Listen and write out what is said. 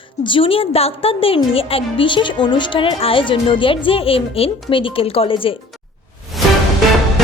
Junior ডাক্তারদের নিয়ে এক বিশেষ অনুষ্ঠানের আয়োজন নদিয়ার জেএমএন মেডিকেল কলেজে।